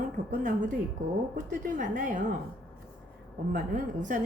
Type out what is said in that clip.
벚꽃나무도 있고 꽃들도 많아요. 엄마는 우산을